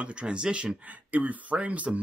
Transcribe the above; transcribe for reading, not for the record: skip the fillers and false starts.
The transition, it reframes the